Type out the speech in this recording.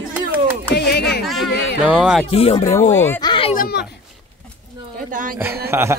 Que llegue, que llegue. No, aquí, hombre, vos. Ay, vamos.